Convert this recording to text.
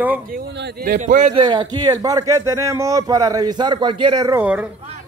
Después de aquí el bar que tenemos para revisar cualquier error.